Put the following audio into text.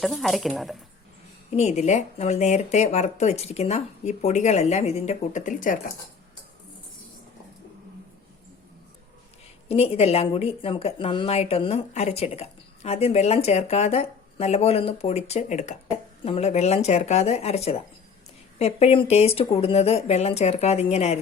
അരയ്ക്കുന്നത്. ഇനി ഇതിൽ നമ്മൾ നേരത്തെ വറുത്ത് വെച്ചിരിക്കുന്ന ഈ പൊടികളെല്ലാം ഇതിന്റെ കൂട്ടത്തിൽ ചേർക്കാം. ഇനി ഇതെല്ലാം കൂടി നമുക്ക് നന്നായിട്ടൊന്ന് അരച്ചെടുക്കാം. ആദ്യം വെള്ളം ചേർക്കാതെ നല്ലപോലെ ഒന്ന് പൊടിച്ച് എടുക്കാം. നമ്മൾ വെള്ളം ചേർക്കാതെ അരച്ചതാണ്. അപ്പം എപ്പോഴും ടേസ്റ്റ് കൂടുന്നത് വെള്ളം ചേർക്കാതെ ഇങ്ങനെ.